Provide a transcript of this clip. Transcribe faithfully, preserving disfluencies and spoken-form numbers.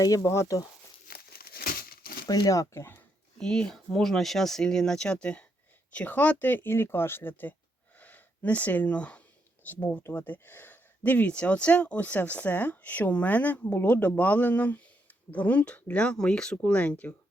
Є багато пиляки. І можна зараз или почати чихати, или кашляти. Не сильно збовтувати. Дивіться, оце, оце все, що в мене було додано в ґрунт для моїх сукулентів.